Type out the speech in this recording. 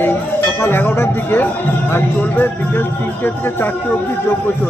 এই সকাল 11টার দিকে, আর চলবে বিকেল 3টে থেকে 4টে অবধি যজ্ঞ চলবে।